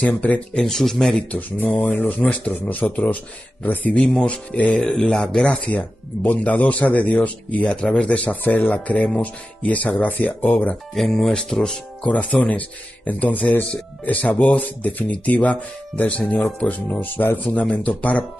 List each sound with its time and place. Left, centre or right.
0.0 s speech: left
0.6 s speech: centre
1.3 s speech: left
11.0 s speech: centre
12.0 s speech: left
17.4 s speech: left